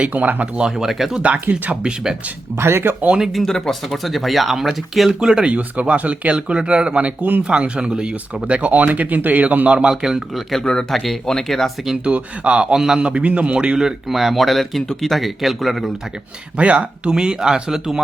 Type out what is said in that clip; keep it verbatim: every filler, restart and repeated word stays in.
আলাইকুম রহমতুল্লাহ বারাকাতু। দাখিল ছাব্বিশ ব্যাচ ভাইয়াকে অনেক দিন ধরে প্রশ্ন করছে যে ভাইয়া, আমরা যে ক্যালকুলেটর ইউজ করবো, আসলে ক্যালকুলেটর মানে কোন ফাংশনগুলো ইউজ করবো? দেখো, অনেকের কিন্তু এইরকম নর্মাল ক্যালকুলেটর থাকে, অনেকের আছে কিন্তু আহ, অন্যান্য বিভিন্ন মডিউলের মডেলের কিন্তু কি থাকে, ক্যালকুলেটরগুলো থাকে। ভাইয়া, তুমি আসলে তোমার।